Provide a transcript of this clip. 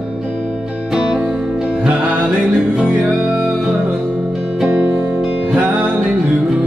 Hallelujah. Hallelujah.